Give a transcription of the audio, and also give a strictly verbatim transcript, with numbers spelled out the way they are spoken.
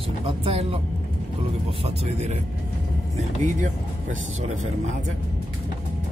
Sul battello, quello che vi ho fatto vedere nel video, queste sono le fermate.